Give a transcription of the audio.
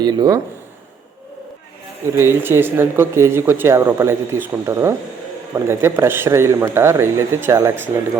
రొయ్యలు చేసినందుకు కేజీకి వచ్చి 50 రూపాయలు అయితే తీసుకుంటారు. మనకైతే ఫ్రెష్ రొయ్యలు అన్నమాట. రొయ్యలు అయితే చాలా ఎక్సలెంట్గా.